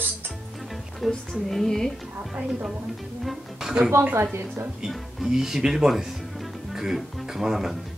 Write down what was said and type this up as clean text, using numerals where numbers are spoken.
고스트네. 자, 빨리 넘어갈게요. 몇 번까지 했죠? 21번 했어요. 그만하면 안 돼.